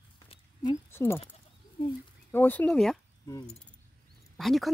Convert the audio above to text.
응? 순놈. 응. 요거 순놈이야? 응. 많이 컸.